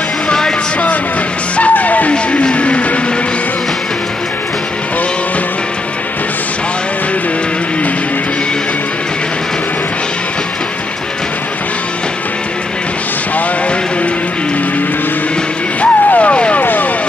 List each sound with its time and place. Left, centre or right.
0.3 s music: centre
1.6 s music: left
15.8 s vehicle: left